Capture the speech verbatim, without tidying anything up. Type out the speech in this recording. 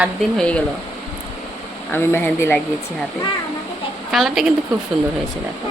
আট দিন হয়ে গেল আমি মেহেন্দি লাগিয়েছি হাতে। কালারটা কিন্তু খুব সুন্দর হয়েছে, দেখো।